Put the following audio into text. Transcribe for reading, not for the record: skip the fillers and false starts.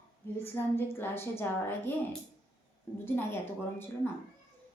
ভেবেছিলাম যে ক্লাসে যাওয়ার আগে, দুদিন আগে এত গরম ছিল না।